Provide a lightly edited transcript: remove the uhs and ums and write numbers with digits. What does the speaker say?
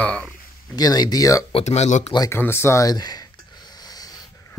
Get an idea what they might look like on the side.